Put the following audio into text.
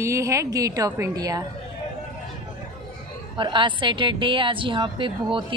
ये है gate of India और आज सैटरडे, आज यहाँ पे बहुत ही।